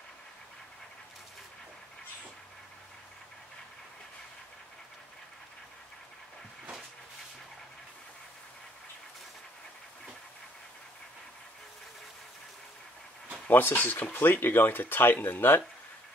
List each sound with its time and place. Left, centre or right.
13.5 s speech: left